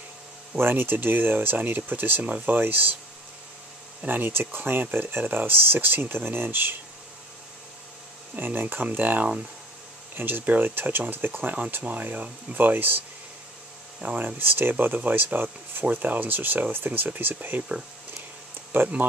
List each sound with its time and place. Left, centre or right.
0.6 s speech: right
4.1 s speech: right
8.4 s speech: right
11.8 s speech: right
14.0 s speech: right